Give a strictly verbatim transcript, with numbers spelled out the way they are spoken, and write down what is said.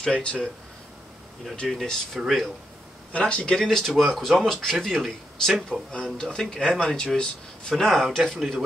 Straight to, you know, doing this for real. And actually getting this to work was almost trivially simple, and I think Air Manager is, for now, definitely the way.